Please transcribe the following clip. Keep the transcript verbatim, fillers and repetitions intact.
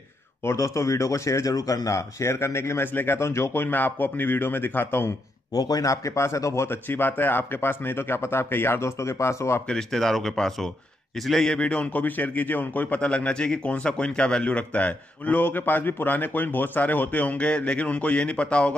और दोस्तों वीडियो को शेयर जरूर करना। शेयर करने के लिए मैं इसलिए कहता हूँ, जो कॉइन मैं आपको अपनी वीडियो में दिखाता हूँ वो कॉइन आपके पास है तो बहुत अच्छी बात है, आपके पास नहीं तो क्या पता आपके यार दोस्तों के पास हो, आपके रिश्तेदारों के पास हो। इसलिए ये वीडियो उनको भी शेयर कीजिए, उनको भी पता लगना चाहिए कि कौन सा कॉइन क्या वैल्यू रखता है। उन लोगों के पास भी पुराने कॉइन बहुत सारे होते होंगे, लेकिन उनको ये नहीं पता होगा।